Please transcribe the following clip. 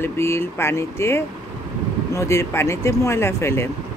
বিল পানিতে, নদীর পানিতে ময়লা ফেলে।